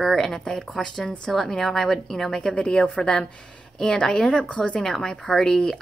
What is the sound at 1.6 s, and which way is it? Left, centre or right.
Speech, centre.